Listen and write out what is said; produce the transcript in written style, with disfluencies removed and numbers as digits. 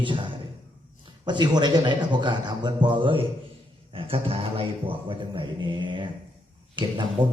ชาเลย มันสิฮู้ได้จังไหนนะ พ่อกล้าถามเพิ่น พ่อเอ้ย คาถาอะไรบอกว่าจังไหนเนี่ย เฮ็ดน้ำมนต์